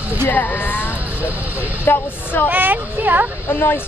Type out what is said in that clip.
Yes. That was such a nice.